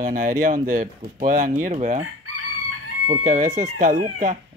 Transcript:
Ganadería donde pues puedan ir, ¿verdad? Porque a veces caduca.